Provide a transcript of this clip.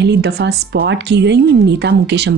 पहली दफा स्पॉट की गई नीता मुकेश।